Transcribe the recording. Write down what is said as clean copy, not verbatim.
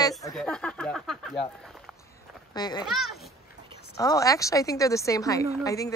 Okay. Yeah. Yeah. Wait, wait. Oh, actually, I think they're the same height. No, no, no. I think.